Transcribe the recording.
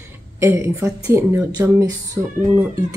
E infatti ne ho già messo uno.